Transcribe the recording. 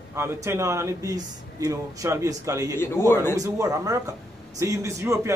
And the 10 horn and the beast, you know, shall basically hate the world. And who is the world? America. So even this European